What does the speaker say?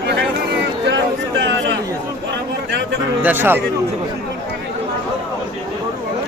দেশাল।